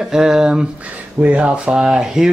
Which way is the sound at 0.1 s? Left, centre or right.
Centre.